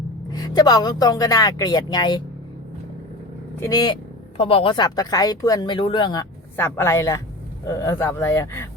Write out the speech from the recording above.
จะบอกตรงๆก็น่าเกลียดไง ทีนี้พอบอกว่าสับตะไคร้เพื่อนไม่รู้เรื่องอะสับอะไรล่ะ เออสับอะไรอะ